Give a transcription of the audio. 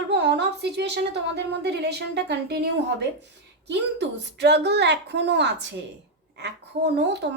On of সিচুয়েশানে তোমাদের মধ্যে রিলেশনটা কন্টিনিউ হবে, কিন্তু স্ট্রাগল এখনও আছে, এখনও।